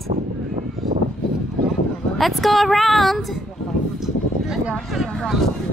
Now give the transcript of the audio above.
Let's go around.